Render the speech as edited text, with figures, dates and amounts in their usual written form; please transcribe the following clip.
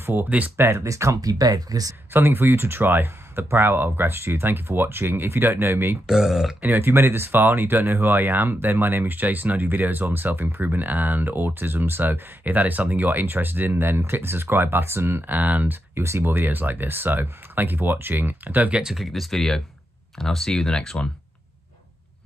For this bed, this comfy bed, because something for you to try. The power of gratitude. Thank you for watching. If you don't know me, anyway, if you made it this far and you don't know who I am, then my name is Jason. I do videos on self-improvement and autism. So if that is something you're interested in, then click the subscribe button and you'll see more videos like this. So thank you for watching. And don't forget to click this video, and I'll see you in the next one.